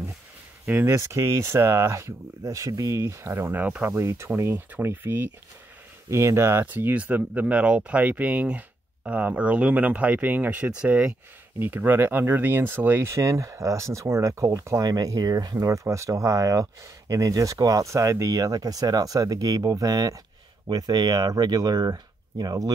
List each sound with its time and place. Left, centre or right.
0.7 s speech: right
0.9 s speech: right
3.0 s speech: right
3.5 s speech: right
3.9 s speech: right
6.0 s speech: right
6.6 s speech: right
11.6 s speech: right
14.8 s speech: right